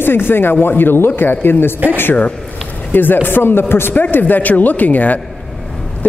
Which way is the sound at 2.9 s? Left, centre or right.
Left.